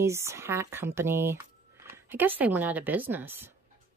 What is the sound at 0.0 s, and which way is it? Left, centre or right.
Speech, centre.